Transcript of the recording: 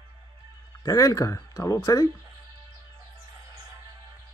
Pega ele, cara. Tá louco? Sai daí.